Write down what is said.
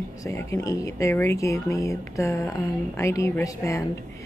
So yeah, I can eat. They already gave me the ID wristband.